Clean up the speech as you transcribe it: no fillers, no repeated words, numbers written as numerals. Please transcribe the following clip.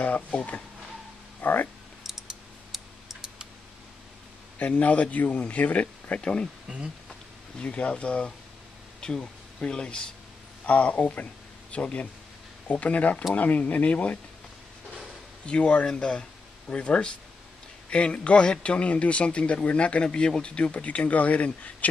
Open. All right. And now that you inhibit it, right, Tony? Mm-hmm. You have the two relays open. So again, open it up, Tony. I mean, enable it. You are in the reverse. And go ahead, Tony, and do something that we're not going to be able to do, but you can go ahead and check.